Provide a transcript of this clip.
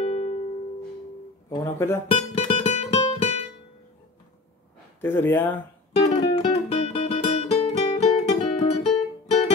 Con una cuerda. Este sería.